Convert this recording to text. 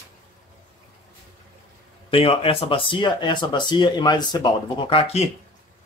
Tem, ó, essa bacia, essa bacia e mais esse balde. Vou colocar aqui.